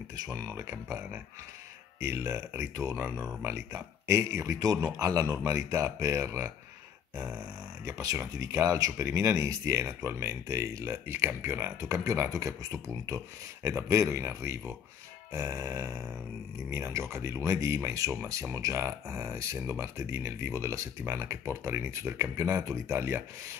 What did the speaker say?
Suonano le campane, il ritorno alla normalità. E il ritorno alla normalità per gli appassionati di calcio, per i milanisti, è naturalmente il campionato che a questo punto è davvero in arrivo. Il Milan gioca di lunedì, ma insomma siamo già, essendo martedì, nel vivo della settimana che porta all'inizio del campionato. L'Italia